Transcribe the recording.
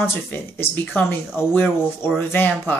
Counterfeit is becoming a werewolf or a vampire.